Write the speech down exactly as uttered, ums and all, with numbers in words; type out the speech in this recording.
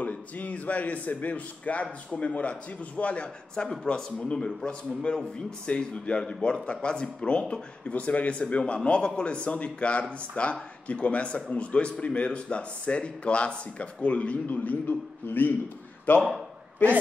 Boletins, vai receber os cards comemorativos. Olha, sabe o próximo número? O próximo número é o vinte e seis do Diário de Bordo, tá quase pronto e você vai receber uma nova coleção de cards, tá? Que começa com os dois primeiros da série clássica. Ficou lindo, lindo, lindo. Então, pense.